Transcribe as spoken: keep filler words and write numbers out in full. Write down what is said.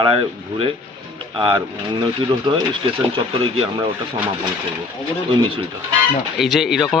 পাড়ায় ঘুরে আর নৈটি রোড হয়ে স্টেশন চত্বরে গিয়ে আমরা ওটা সমাপন করব ওই মিছিলটা। এই যে এরকম।